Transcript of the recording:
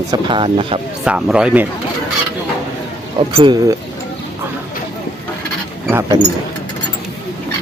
สะพานนะครับ 300 เมตร ก็คือ นะครับเป็น